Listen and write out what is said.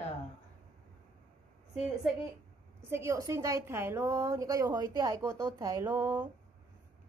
食肉先再睇咯，而家又去啲喺嗰度睇咯。